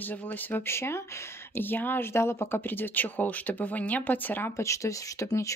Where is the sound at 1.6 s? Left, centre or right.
Left.